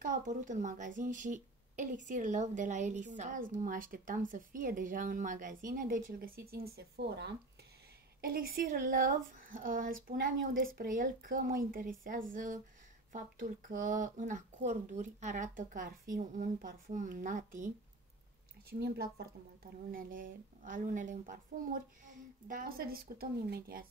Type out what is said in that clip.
Că a apărut în magazin și Elixir Love de la Elie Saab. Nu mă așteptam să fie deja în magazine, deci îl găsiți în Sephora. Elixir Love, spuneam eu despre el că mă interesează faptul că în acorduri arată că ar fi un parfum nutty și mie îmi plac foarte mult alunele în parfumuri, dar o să discutăm imediat.